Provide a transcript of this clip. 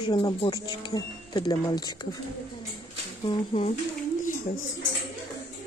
Уже наборчики. Это для мальчиков. Угу. Сейчас.